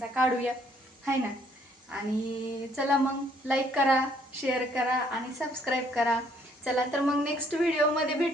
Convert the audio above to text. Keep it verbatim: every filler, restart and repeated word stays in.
काढूया, हाय ना. आणि चला मग, लाईक करा, शेअर करा आणि सबस्क्राईब करा. चला तर मग नेक्स्ट व्हिडिओमध्ये भेट.